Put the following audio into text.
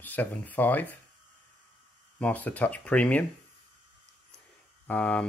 7.5 Mastertouch Premium.